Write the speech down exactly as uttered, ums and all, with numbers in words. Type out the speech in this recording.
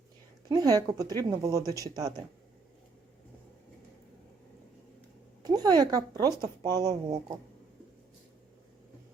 Книга, яку потрібно було дочитати. Книга, яка просто впала в око.